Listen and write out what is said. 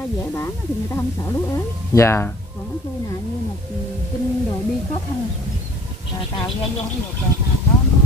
Dễ bán thì người ta không sợ lúa ế. Dạ. Còn cái khu nào như mà kinh đồ đi khó khăn, tàu ra vô không được là nó.